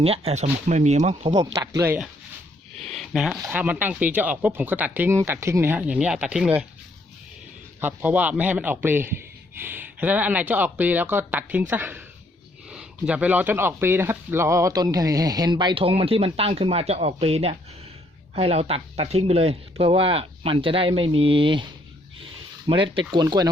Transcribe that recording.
เนี้ยสมมติไม่มีมั้งผมตัดเลย นะฮะถ้ามันตั้งปีจะออกปุ๊บผมก็ตัดทิ้งตัดทิ้งเนี่ยฮะอย่างเงี้ยตัดทิ้งเลย ครับเพราะว่าไม่ให้มันออกปลี เพราะฉะนั้นอันไหนจะออกปลีแล้วก็ตัดทิ้งซะ อย่าไปรอจนออกปลีนะครับรอจนเห็นใบธงมันที่มันตั้งขึ้นมาจะออกปลีเนี่ย ให้เราตัดทิ้งไปเลย เพื่อว่ามันจะได้ไม่มี เมล็ดไปกวนกล้วยน้ำ